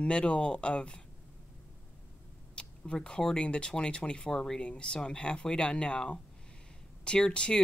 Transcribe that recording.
Middle of recording the 2024 reading, so I'm halfway done now. Tier 2.